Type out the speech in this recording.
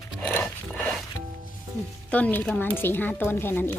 ต้นมีประมาณ4-5ต้นแค่นั้นเอง